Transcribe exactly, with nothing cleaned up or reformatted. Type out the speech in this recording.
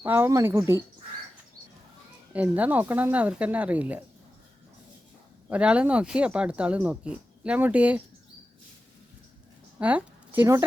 പാവം മണിക്കുട്ടി എന്താ നോക്കണമെന്ന് അവർക്ക് തന്നെ അറിയില്ല. ഒരാൾ നോക്കി, അപ്പോൾ അടുത്ത ആൾ നോക്കി. ഇല്ല മുട്ടിയേ? ഏ ചിന്നൂട്ട.